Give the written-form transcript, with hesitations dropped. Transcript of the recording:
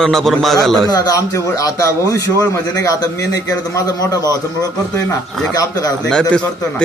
पण मागायला. आता आमचे आता वंशवळ म्हणजे नाही का, आता मी नाही केलं तर माझा मोठा भावाचा मुलगा करतोय ना, जे की आमच्या घरातला एक नाही ते करतोय ना.